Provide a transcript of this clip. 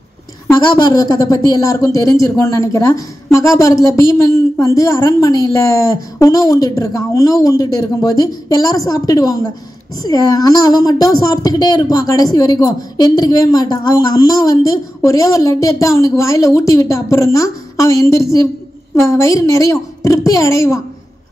மகாபாரத கதை பற்றி எல்லாருக்கும் தெரிஞ்சிருக்கும்னு நினைக்கிறேன். மகாபாரதத்தில் பீமன் வந்து அரண்மனையில் உணவு உண்டுட்டு இருக்கான். உணவு உண்டுட்டு இருக்கும்போது எல்லாரும் சாப்பிட்டுடுவாங்க. ஆனால் அவன் மட்டும் சாப்பிட்டுக்கிட்டே இருப்பான், கடைசி வரைக்கும் எந்திரிக்கவே மாட்டான். அவங்க அம்மா வந்து ஒரே ஒரு லட்டு எடுத்து அவனுக்கு வாயில் ஊட்டி விட்ட அப்புறம் தான் அவன் எந்திரிச்சு வயிறு நிறையும், திருப்தி அடைவான்.